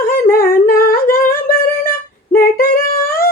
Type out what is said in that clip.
Nagabharana Nataraja.